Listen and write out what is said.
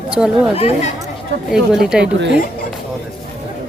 চলো আগে এই গলিটায় ঢুকি।